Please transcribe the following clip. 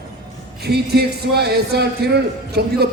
KTX와 SRT를 경기도.